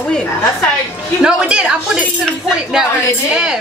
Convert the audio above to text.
That's like, no, we did. I put it to the point that we, yeah.